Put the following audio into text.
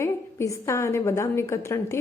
પિસ્તા અને બદામની કતરણથી.